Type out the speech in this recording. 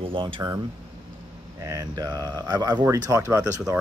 Long term. And I've already talked about this with